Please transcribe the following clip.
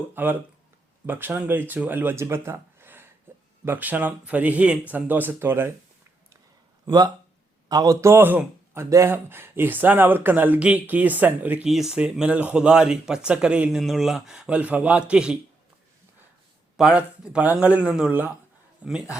അവർ ഭക്ഷണം കഴിച്ചു. അൽ വജ്ബത്ത ഭക്ഷണം, ഫരിഹീൻ സന്തോഷത്തോടെ. വ അഅ്തോഹും അദ്ദേഹം ഇഹ്സാൻ അവർക്ക് നൽകി, കീസൻ ഒരു കീസ്, മിനൽ ഖുദാരി പച്ചക്കറിയിൽ നിന്നുള്ള, വൽ ഫവാക്കിഹി പഴങ്ങളിൽ നിന്നുള്ള.